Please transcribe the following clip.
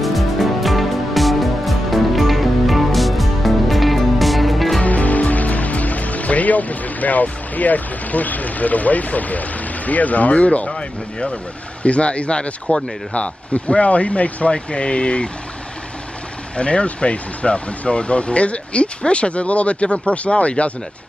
When he opens his mouth, he actually pushes it away from him. He has a harder time than the other one. Noodle. He's not as coordinated, huh? Well, he makes like an airspace and stuff, and so it goes away. Each fish has a little bit different personality, doesn't it?